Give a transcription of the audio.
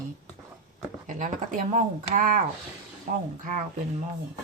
เสร็จแล้วเราก็เตรียมหม้อหุงข้าว หม้อหุงข้าวเป็นหม้อหุง